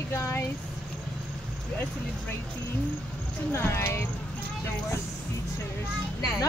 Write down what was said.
Guys, we are celebrating tonight the World Teachers.